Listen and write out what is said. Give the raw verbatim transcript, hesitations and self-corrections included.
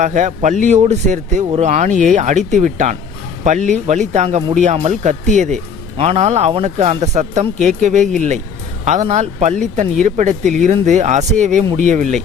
பல்லியோடு சேர்த்து ஒரு ஆணியை அடித்து விட்டான். பல்லி வலி தாங்க முடியாமல் கத்தியது. ஆனால் அவனுக்கு அந்த சத்தம் கேட்கவே இல்லை. அதனால் பல்லி தன் இருப்பிடத்தில் இருந்து அசையவே முடியவில்லை.